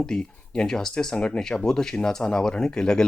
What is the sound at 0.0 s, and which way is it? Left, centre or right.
Speech, centre.